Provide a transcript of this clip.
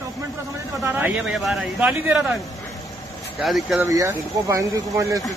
Document पूरा समझ बता रहा है। आइए भैया बाहर आइए। गाली दे रहा था। क्या दिक्कत है भैया? इनको?